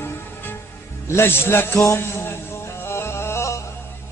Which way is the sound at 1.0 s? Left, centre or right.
Left.